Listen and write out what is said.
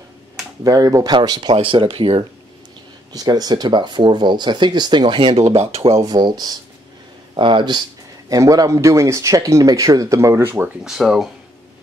Variable power supply set up here. Just got it set to about 4 volts. I think this thing will handle about 12 volts. And what I'm doing is checking to make sure that the motor's working. So